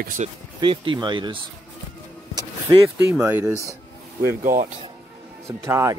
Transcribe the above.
At 50 metres, 50 metres, we've got some targets.